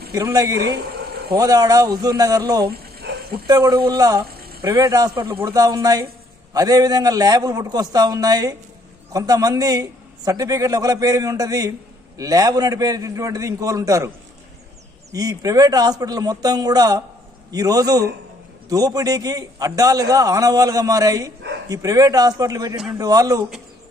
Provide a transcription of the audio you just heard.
తిరుమలగిరి, కోదాడ, హుజూర్ నగర్లో పుట్టగొడుగుల్లా private hospital పుడతా ఉన్నాయి. అదేవిధంగా ల్యాబులు పుట్టుకొస్తా ఉన్నాయి. కొంతమంది సర్టిఫికెట్లు ఒకరి పేరు మీద ఉంటుంది, ల్యాబ్ నడిపేటటువంటిది ఇంకోళ్ళు ఉంటారు. ఈ ప్రైవేట్ హాస్పిటల్ మొత్తం కూడా ఈరోజు దోపిడీకి అడ్డాలుగా, ఆనవాలుగా మారాయి. ఈ ప్రైవేట్ హాస్పిటల్ పెట్టేటువంటి వాళ్ళు.